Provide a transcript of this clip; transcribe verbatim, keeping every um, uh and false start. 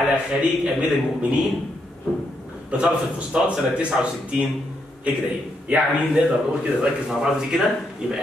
على خليج أمير المؤمنين بطرف الفسطاط سنة تسعة وستين هجرية. يعني نقدر نقول كده، نركز مع بعض دي كده، يبقى.